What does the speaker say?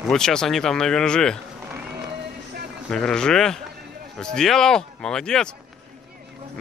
Вот сейчас они там на вираже. На вираже. Сделал. Молодец.